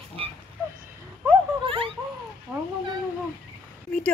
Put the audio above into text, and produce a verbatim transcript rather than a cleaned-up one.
Video.